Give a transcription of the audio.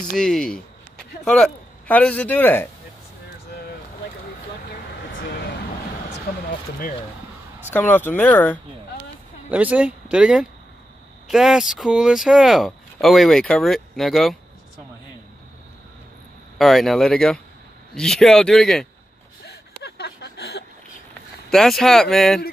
Crazy. Hold up. How does it do that? Like a reflector. It's coming off the mirror. It's coming off the mirror? Yeah. Oh, that's kind of Let me see. Do it again. That's cool as hell. Oh, wait, wait. Cover it. Now go. It's on my hand. All right, now let it go. Yo, do it again. That's hot, man.